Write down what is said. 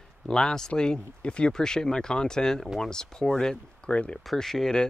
Lastly, if you appreciate my content and want to support it, greatly appreciate it.